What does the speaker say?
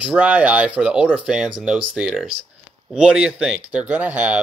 Dry eye for the older fans in those theaters. What do you think? They're going to have